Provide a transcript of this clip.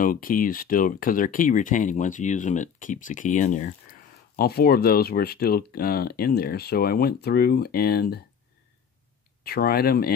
Keys still, because they're key retaining. Once you use them, it keeps the key in there. All four of those were still in there. So I went through and tried them.